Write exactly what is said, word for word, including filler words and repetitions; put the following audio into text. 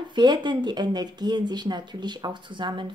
Werden die Energien sich natürlich auch zusammen.